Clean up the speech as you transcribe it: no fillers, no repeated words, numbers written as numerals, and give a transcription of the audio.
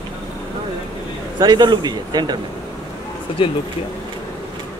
Sir इधर look दीजिए centre में। सर जी लुक किया।